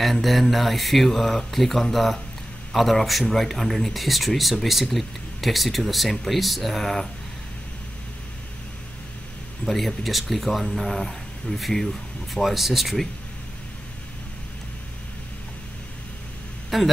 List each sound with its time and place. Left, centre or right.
0.0 s speech: centre
9.7 s speech: centre
16.7 s speech: centre